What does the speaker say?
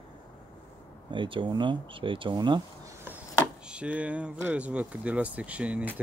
Aici una și aici una. Și vreau să văd cât de elastic și în interior.